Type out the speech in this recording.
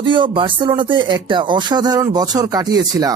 যদিও বার্সেলোনাতে একটা অসাধারণ বছর কাটিয়েছিলাম।